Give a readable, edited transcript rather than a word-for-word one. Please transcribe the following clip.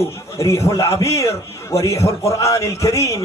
ريح العبير وريح القرآن الكريم.